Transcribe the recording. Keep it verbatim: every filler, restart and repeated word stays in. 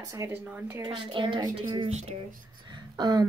Side is non-terrorist, anti-terrorist. Terrorists. Um.